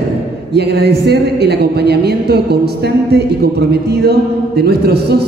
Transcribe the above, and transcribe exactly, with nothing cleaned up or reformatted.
Y agradecer el acompañamiento constante y comprometido de nuestros socios.